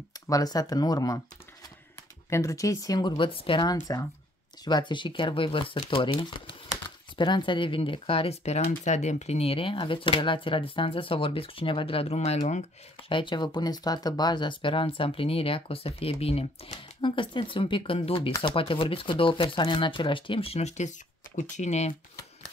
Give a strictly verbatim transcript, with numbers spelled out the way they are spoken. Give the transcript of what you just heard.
V-a lăsat în urmă. Pentru cei singuri văd speranța și v-ați ieșit chiar voi vărsătorii. Speranța de vindecare, speranța de împlinire. Aveți o relație la distanță sau vorbiți cu cineva de la drum mai lung și aici vă puneți toată baza, speranța, împlinirea, că o să fie bine. Încă sunteți un pic în dubii sau poate vorbiți cu două persoane în același timp și nu știți cu cine.